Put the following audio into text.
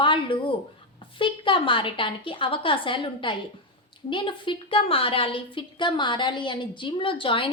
వాళ్ళు ఫిట్గా మారటానికి అవకాశాలు ఉంటాయి. నేను ఫిట్గా మారాలి, ఫిట్గా మారాలి అని జిమ్లో జాయిన్.